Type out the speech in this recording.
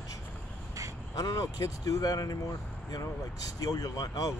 I don't know, kids do that anymore? You know, like steal your lunch. Oh,